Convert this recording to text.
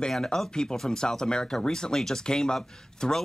Of people from South America recently just came up throwing.